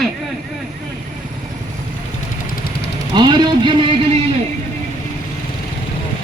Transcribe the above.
ആരോഗ്യ മേഖലയിലെ.